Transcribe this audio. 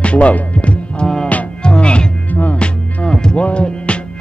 Flow. What?